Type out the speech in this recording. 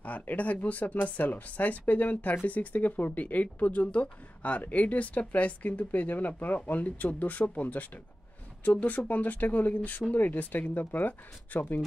আর এটা থাকবে হচ্ছে আপনার স্যালোয়ার। সাইজ পেয়ে যাবেন 36 থেকে 48 পর্যন্ত। আর এই ড্রেসটা প্রাইস কিন্তু পেয়ে যাবেন আপনারা অনলি 1450 টাকা। 1450 টাকা হলে কিন্তু সুন্দর এই ড্রেসটা কিন্তু আপনারা শপিং।